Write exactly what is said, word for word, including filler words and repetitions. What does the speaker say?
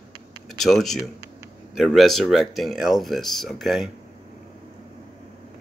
I told you, they're resurrecting Elvis, okay?